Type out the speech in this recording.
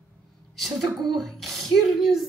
Ще таку херню.